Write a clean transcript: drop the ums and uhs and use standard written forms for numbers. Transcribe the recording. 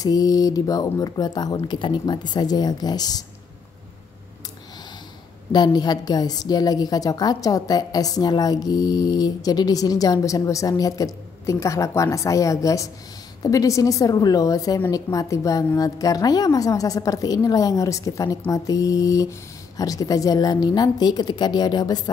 Di bawah umur 2 tahun kita nikmati saja ya guys. Dan lihat guys, dia lagi kacau-kacau TS-nya lagi. Jadi di sini jangan bosan-bosan lihat ke tingkah laku anak saya guys. Tapi di sini seru loh, saya menikmati banget karena ya masa-masa seperti inilah yang harus kita nikmati, harus kita jalani. Nanti ketika dia udah besar.